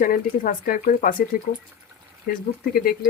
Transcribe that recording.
চ্যানেলটিকে সাবস্ক্রাইব করে পাশে থেকো। ফেসবুক থেকে দেখলে।